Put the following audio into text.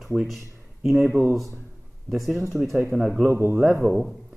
Which enables decisions to be taken at global level.